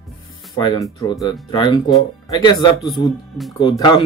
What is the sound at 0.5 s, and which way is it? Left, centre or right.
Speech, centre.